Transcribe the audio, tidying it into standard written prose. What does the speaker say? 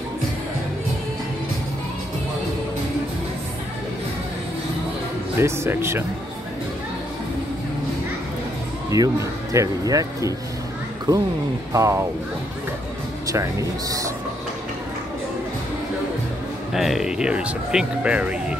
This section, Yumi Teriyaki Kung Pao Wok, Chinese. Hey, here is a Pinkberry.